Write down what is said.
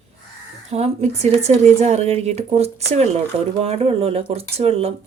ആ മിക്സിയുടെ ചെറിയ ജാറ് കഴുകിയിട്ട് കുറച്ച് വെള്ളം കേട്ടോ, ഒരുപാട് വെള്ളമില്ല, കുറച്ച് വെള്ളം.